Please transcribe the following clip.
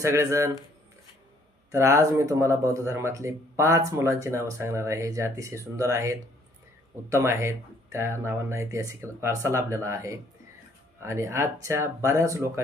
सगळेजण. तर आज मी तुम्हाला बौद्ध धर्मातले पाच मुलांची नावं सांगणार आहे, जे अतिशय सुंदर आहेत, उत्तम आहेत. त्या नावांना ऐतिहासिक वारसा लाभलेला आहे आणि आजच्या बऱ्याच लोकांनी.